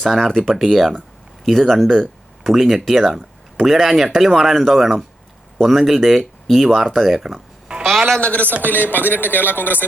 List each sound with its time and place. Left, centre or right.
0.0 s speech: centre
7.2 s speech: centre
7.9 s a sound: centre
8.2 s a man's voice: left
8.7 s a man's voice: left